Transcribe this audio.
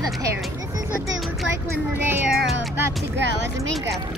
Vivipary. This is what they look like when they are about to grow as a mangrove.